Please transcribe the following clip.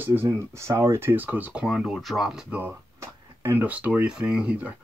Isn't sour taste because Quando dropped the end of story thing.